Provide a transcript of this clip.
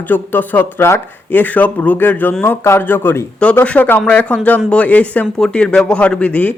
যুক্ত ছত্রাক এসব রোগের জন্য কার্যকরী। তো দর্শক, আমরা এখন জানবো এই শ্যাম্পুটির ব্যবহার বিধি।